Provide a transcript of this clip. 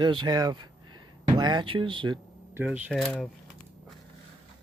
Does have latches. It does have